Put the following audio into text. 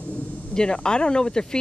You know, I don't know what they're feeding.